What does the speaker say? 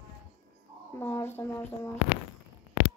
Možda, možda, možda.